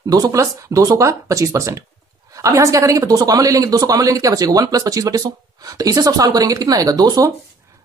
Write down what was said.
200 plus 200 का 25%। अब यहां से क्या करेंगे, 200 कॉमन ले लेंगे, 200 कॉमन लेंगे क्या बचेगा 1 प्लस 25/100। तो इसे सब सॉल्व करेंगे तो कितना आएगा 200।